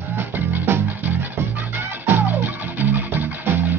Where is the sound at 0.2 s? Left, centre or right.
Right.